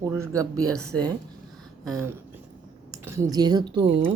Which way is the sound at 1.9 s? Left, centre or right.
Centre.